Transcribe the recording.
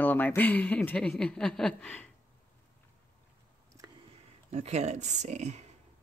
Of my painting. Okay, let's see.